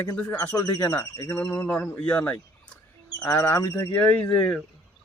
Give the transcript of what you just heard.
কিন্তু আসল ঠিকানা, এখানে কোনো ইয়া নাই। আর আমি থাকি ওই যে।